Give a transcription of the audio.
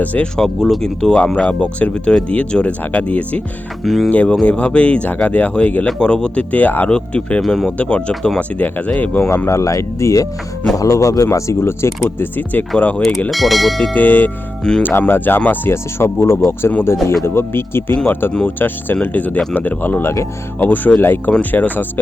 আছে সবগুলো কিন্তু আমরা বক্সের ভিতরে দিয়ে জোরে ঝাঁকা দিয়েছি এবং এভাবেই ঝাঁকা দেওয়া হয়ে গেলে পরবর্তীতে আরও একটি ফ্রেমের মধ্যে পর্যাপ্ত মাছি দেখা যায় এবং আমরা লাইট দিয়ে ভালোভাবে মাছিগুলো চেক করতেছি। চেক করা হয়ে গেলে পরবর্তীতে আমরা যা মাছি আছে সবগুলো বক্সের মধ্যে দিয়ে দেবো। বি কিপিং অর্থাৎ মৌচাষ চ্যানেলটি যদি আপনাদের ভালো লাগে অবশ্যই like, comment, share ও সাবস্ক্রাইব।